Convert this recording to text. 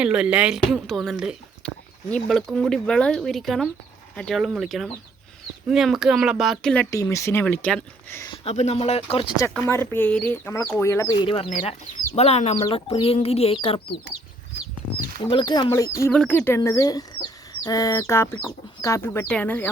ഉള്ളൂ എല്ലാവർക്കും തോന്നുന്നുണ്ട്. ഇനി ഇവൾക്കും കൂടി ഇവളെ വിരിക്കണം, മറ്റവളും വിളിക്കണം. ഇനി നമുക്ക് നമ്മളെ ബാക്കിയുള്ള ടീമിസിനെ വിളിക്കാം. അപ്പോൾ നമ്മളെ കുറച്ച് ചെക്കന്മാരുടെ പേര്, നമ്മളെ കോഴികളുടെ പേര് പറഞ്ഞുതരാം. ഇവളാണ് നമ്മളുടെ പ്രിയങ്കരിയായി കറുപ്പു. ഇവൾക്ക് കിട്ടേണ്ടത് കാപ്പിപ്പട്ടയാണ്.